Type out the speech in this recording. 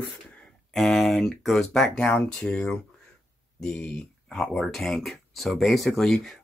And goes back down to the hot water tank. So basically,